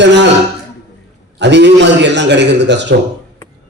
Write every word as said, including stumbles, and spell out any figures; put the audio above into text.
நாள் அதே மாதிரி எல்லாம் கிடைக்கிறது கஷ்டம்.